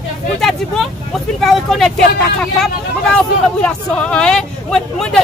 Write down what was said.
Pou ta di bon, mwen fin pa rekonèt ke m pa kapab, mwen pa ofri popilasyon an anyen, mwen.